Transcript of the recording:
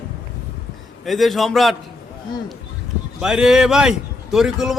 এই যে সম্রাট বাইরে ভাই, তরিকুল।